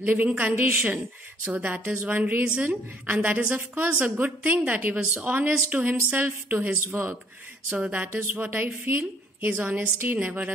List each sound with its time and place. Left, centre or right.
0.0 s a woman's voice: right